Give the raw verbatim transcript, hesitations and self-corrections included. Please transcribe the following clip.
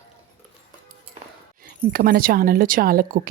ఇంకా మన ఛానల్లో చాలా కుకింగ్.